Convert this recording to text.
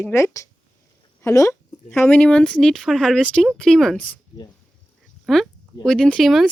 Right? Hello? How many months need for harvesting? 3 months. Yeah. Huh? Yeah. Within 3 months.